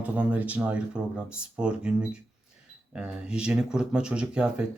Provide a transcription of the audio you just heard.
Pantolonlar için ayrı program, spor, günlük, hijyenik kurutma, çocuk kıyafetleri.